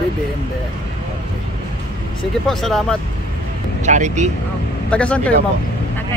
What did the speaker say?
BBM din. Okay. Sige po, salamat. Charity. Taga saan kayo, ma'am? Taga.